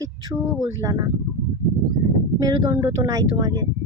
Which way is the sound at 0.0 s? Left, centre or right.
Right.